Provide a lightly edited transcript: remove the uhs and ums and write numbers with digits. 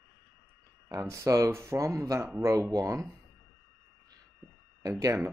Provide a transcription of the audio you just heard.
And so from that row 1, again,